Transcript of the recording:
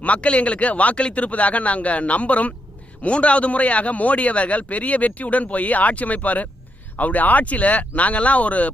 மக்கள் எங்களுக்கு வாக்களித்திருப்பதாக நாங்கள் நம்புகிறோம். மூன்றாவது முறையாக மோடி அவர்கள் பெரிய வெற்றியுடன் போய் ஆட்சி அமைப்பார். அவருடைய ஆட்சியில் நாங்கள்லாம் ஒரு